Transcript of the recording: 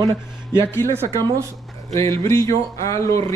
Y aquí le sacamos el brillo a los